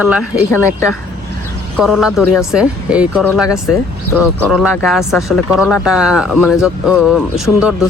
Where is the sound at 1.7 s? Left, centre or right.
Centre.